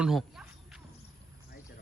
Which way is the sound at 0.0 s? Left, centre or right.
Centre.